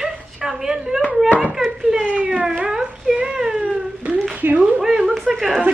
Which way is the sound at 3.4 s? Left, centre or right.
Centre.